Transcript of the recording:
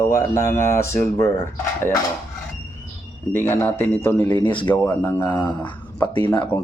Gawa ng silver. Ayan o. Hindi nga natin ito nilinis gawa ng patina kung.